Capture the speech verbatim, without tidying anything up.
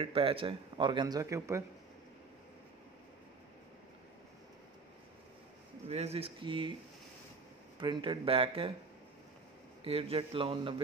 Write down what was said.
Patch है organza के ऊपर। वेज इसकी प्रिंटेड बैक है, air jet lawn नब्बे।